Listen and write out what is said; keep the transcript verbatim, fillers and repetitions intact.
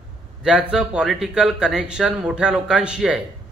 ज्याचं political connection मोठ्या लोकांशी आहे.